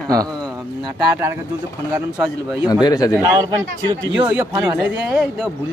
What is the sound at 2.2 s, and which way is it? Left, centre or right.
Speech, centre.